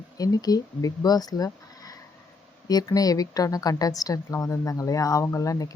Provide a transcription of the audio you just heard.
இன்றைக்கி பிக் பாஸில் ஏற்கனவே எவிக்டான கண்டஸ்டன்ட்லாம் வந்திருந்தாங்க இல்லையா, அவங்கெல்லாம் இன்றைக்கி.